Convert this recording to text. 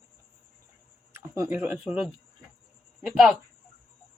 Akong iro ang sulod. Get out.